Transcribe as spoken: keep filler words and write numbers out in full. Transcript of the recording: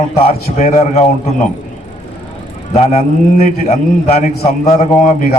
Torch బేరర్గా ఉంటున్నాం. దాని అన్నిటి అన్- దానికి సందర్భంగా మీకు.